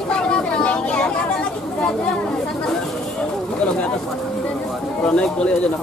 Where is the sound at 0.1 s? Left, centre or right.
Centre.